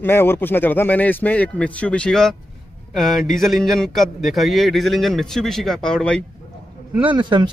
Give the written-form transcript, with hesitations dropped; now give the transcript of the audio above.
मैं और पूछना चाह रहा था, मैंने इसमें एक मित्सुबिशी का डीजल इंजन का देखा, ये डीजल इंजन मित्सुबिशी का पावर्ड बाई? ना,